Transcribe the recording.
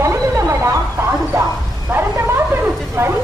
Jana Gana Mana పాడుదాం, భరతమాతను.